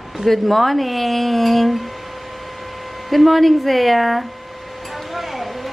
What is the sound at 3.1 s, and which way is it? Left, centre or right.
Speech, centre.